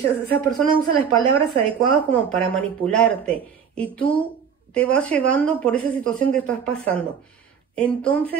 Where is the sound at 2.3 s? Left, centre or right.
Centre.